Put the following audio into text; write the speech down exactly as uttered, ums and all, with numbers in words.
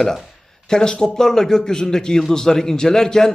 Teleskoplarla gökyüzündeki yıldızları incelerken.